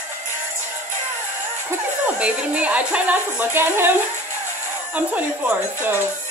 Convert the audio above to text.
Quick is still a baby to me. I try not to look at him. I'm 24, so.